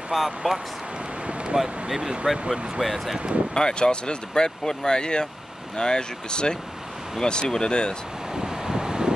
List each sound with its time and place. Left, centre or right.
0.1 s speech: centre
1.2 s a sound: right
1.6 s speech: centre
2.8 s speech: centre
3.5 s speech: left
8.4 s vehicle: centre